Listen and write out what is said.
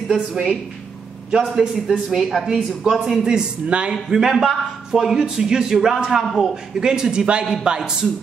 This way, just place it this way. At least you've gotten this 9. Remember, for you to use your round armhole, you're going to divide it by 2.